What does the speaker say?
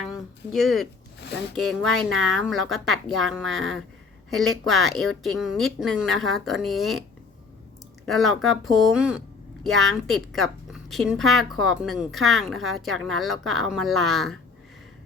ยืดกางเกงว่ายน้ำเราก็ตัดยางมา ให้เล็กกว่าเอวจริงนิดนึงนะคะ ตัวนี้ แล้วเราก็โพ้งยางติดกับชิ้นผ้าขอบหนึ่งข้างนะคะ จากนั้นเราก็เอามาลา